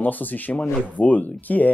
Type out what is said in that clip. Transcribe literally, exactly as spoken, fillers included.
Nosso sistema nervoso, que é